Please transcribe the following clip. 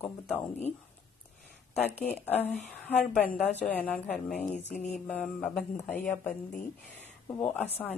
बताऊंगी ताकि हर बंदा जो है ना घर में इजीली, बंदा या बंदी, वो आसानी।